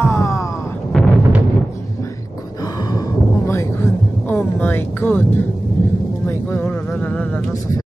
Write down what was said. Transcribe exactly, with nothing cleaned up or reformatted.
Oh my god. Oh my god. Oh my god. Oh my god. Oh là là là là là là, ça fait.